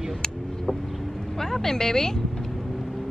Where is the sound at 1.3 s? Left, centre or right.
Centre.